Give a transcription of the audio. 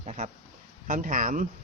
นะครับคำถาม